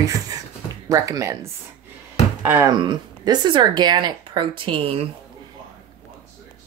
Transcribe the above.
Recommends. This is organic protein.